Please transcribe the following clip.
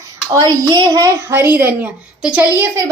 और ये है हरी धनिया। तो चलिए फिर।